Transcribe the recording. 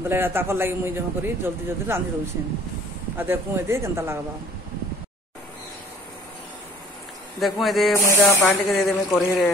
ବେଲେ ତାକର୍ ଲାଗି ମୁଇଁ ଜହ କରି ଜଲ୍ଦି ଜଲ୍ଦି ରାନ୍ଧି ଦଉଛେଁ। ଆଉ ଦେଖୁଁ ଏଦେ କେନ୍ତା ଲାଗ୍ବା। ଦେଖୁଁ ଏଦେ ମୁଇଁ ଏଟା ପାନି ଟିକେ ଦେଇଦେମି କଢ଼େଇରେ।